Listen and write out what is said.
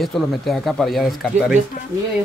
Esto lo metes acá para ya descartar esto.